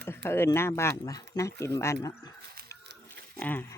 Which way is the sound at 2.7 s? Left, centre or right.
Left.